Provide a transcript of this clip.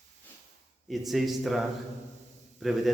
І цей страх приведе.